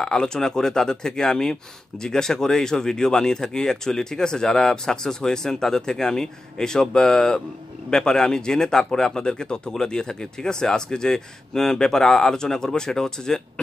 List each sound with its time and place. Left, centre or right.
0.0 s speech: centre